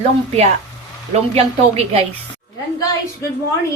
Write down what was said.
Lumpia. Lumpiang toge, guys. Ayan guys, good morning.